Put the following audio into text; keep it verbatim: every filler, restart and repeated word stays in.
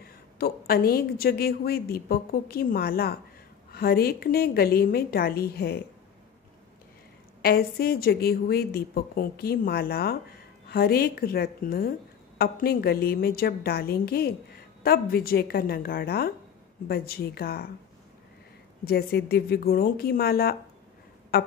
तो अनेक जगे हुए दीपकों की माला हरेक ने गले में डाली है। ऐसे जगे हुए दीपकों की माला हरेक रत्न अपने गले में जब डालेंगे तब विजय का नगाड़ा बजेगा। जैसे दिव्य गुणों की माला।